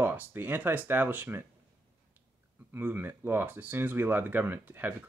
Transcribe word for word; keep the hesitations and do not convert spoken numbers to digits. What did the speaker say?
Lost. The anti-establishment movement lost as soon as we allowed the government to have